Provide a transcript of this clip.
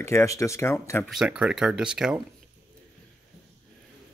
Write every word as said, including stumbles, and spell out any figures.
Cash discount, ten percent credit card discount.